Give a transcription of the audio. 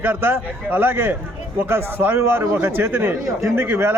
కర్త. అలాగే ఒక స్వామివారు ఒక చేతిని కిందికి.